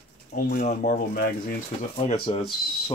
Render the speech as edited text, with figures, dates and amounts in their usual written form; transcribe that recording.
Only on Marvel magazines, because like I said, it's so